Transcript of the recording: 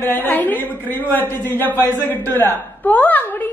Cream പറ്റി കഴിഞ്ഞാൽ പൈസ കിട്ടൂല. പോ അങ്ങോട്ട്.